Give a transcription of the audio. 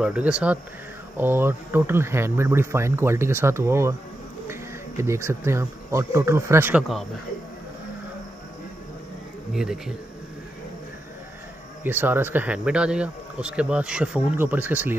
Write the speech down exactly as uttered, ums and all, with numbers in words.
के साथ और टोटल हैंडमेड बड़ी फाइन क्वालिटी के साथ हुआ हुआ, ये देख सकते हैं आप। और टोटल फ्रेश का काम है, ये देखिए ये सारा इसका हैंडमेड आ जाएगा। उसके बाद शिफॉन के ऊपर इसके स्लीव।